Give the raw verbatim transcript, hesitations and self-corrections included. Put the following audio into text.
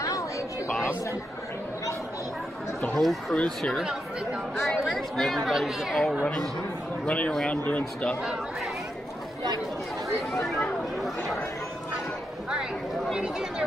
Bob. The whole crew is here. Everybody's all running, running around doing stuff.